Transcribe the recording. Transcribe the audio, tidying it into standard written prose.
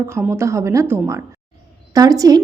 ক্ষমতা হবে না তোমার। তার চেয়ে।